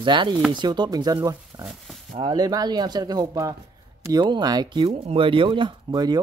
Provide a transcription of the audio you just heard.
Giá thì siêu tốt bình dân luôn. Đấy. Lên mã cho em sẽ là cái hộp điếu ngải cứu 10 điếu nhá, 10 điếu.